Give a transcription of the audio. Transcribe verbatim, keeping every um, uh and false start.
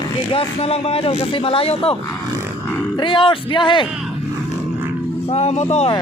Gigas na lang mga idol kasi malayo to. three hours biyahe sa motor.